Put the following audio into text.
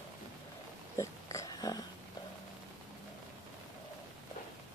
The cap.